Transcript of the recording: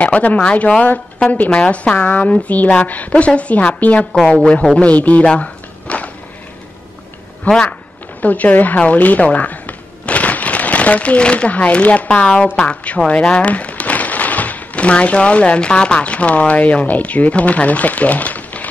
我就分別買咗三支啦，都想試下邊一個會好味啲啦。好啦，到最後呢度啦。首先就係呢一包白菜啦，買咗兩包白菜用嚟煮通粉食嘅。